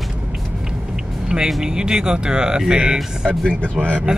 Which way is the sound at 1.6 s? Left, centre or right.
Centre.